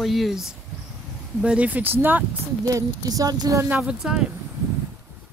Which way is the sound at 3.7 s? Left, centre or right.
Centre.